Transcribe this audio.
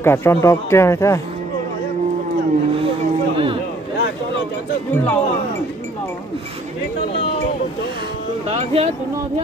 Cả tròn đọc kia thế.